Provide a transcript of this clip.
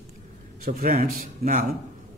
So friends, now